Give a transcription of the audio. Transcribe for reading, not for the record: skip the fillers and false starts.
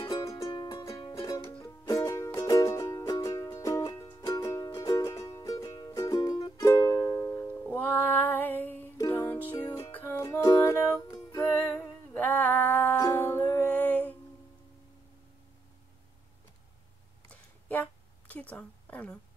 Why don't you come on over, Valerie? Yeah, cute song. I don't know.